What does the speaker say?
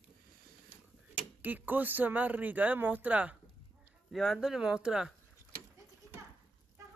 Qué cosa más rica, ¿eh? Mostra. Levántale, mostra.